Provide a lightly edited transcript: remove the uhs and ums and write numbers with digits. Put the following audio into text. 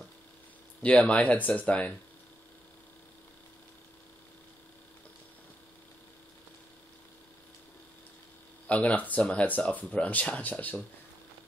Yeah, my headset's dying. I'm gonna have to turn my headset off and put it on charge, actually.